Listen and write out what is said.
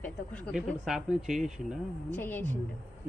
పెద్ద కొడుకు. ఇప్పుడు సార్ మీద చేసిండా? చేసిండు.